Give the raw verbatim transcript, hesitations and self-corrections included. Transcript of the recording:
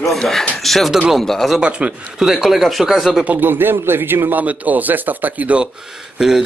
Szef dogląda. A zobaczmy, tutaj kolega przy okazji sobie podglądniemy. Tutaj widzimy, mamy o zestaw taki do, y,